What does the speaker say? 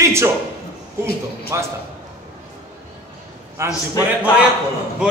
Ciccio! Punto, basta. Anzi, vorrei.